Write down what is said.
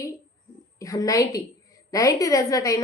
90 resonate అయిన.